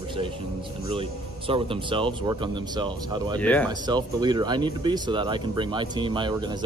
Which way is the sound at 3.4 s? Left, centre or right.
Centre.